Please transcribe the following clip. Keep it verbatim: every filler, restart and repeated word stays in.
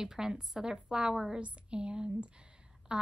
Prints, so they're flowers and